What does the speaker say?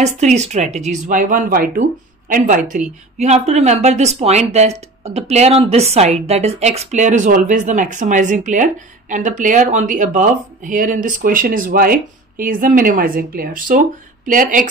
Has three strategies, Y1, Y2 and Y3. You have to remember this point that the player on this side, that is X player, is always the maximizing player, and the player on the above here in this question is Y, he is the minimizing player. So player X